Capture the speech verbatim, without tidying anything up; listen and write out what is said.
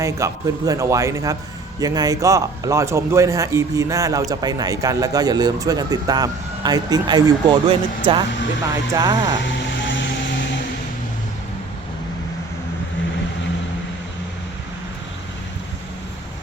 ให้กับเพื่อนๆเอาไว้นะครับ ยังไงก็รอชมด้วยนะฮะ อี พี หน้าเราจะไปไหนกัน แล้วก็อย่าลืมช่วยกันติดตาม I think I will go ด้วยนะจ๊ะ บ๊ายบายจ้า